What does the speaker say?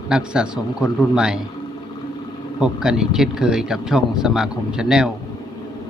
นักสะสมคนรุ่นใหม่ พบกันอีกเช่นเคยกับช่องสมาคมชาแนล